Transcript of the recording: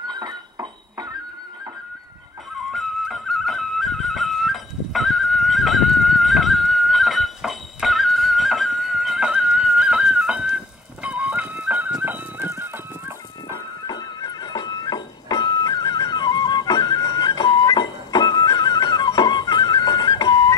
(no speech)